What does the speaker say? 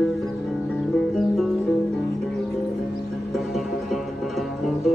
(no speech)